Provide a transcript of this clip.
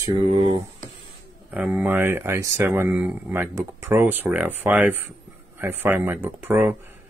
To my i7 MacBook Pro, sorry, i5 MacBook Pro.